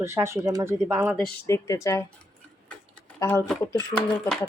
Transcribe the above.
শাশুড়ি আম্মা যদি বাংলাদেশ দেখতে চায় তাহলে তো কত সুন্দর কথা।